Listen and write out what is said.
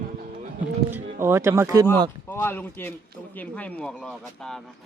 โอ้จะมาคืนหมวก เพราะว่าลุงจิมให้หมวกหล่อกับตานะครับ